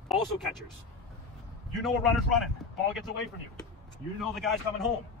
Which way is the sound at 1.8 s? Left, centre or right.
Centre.